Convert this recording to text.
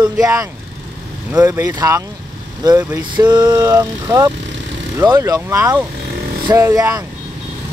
Gan, người bị thận, người bị xương khớp, rối loạn máu, xơ gan.